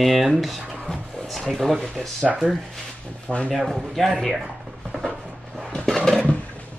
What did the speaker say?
And let's take a look at this sucker and find out what we got here.